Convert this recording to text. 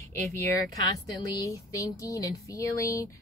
If you're constantly thinking and feeling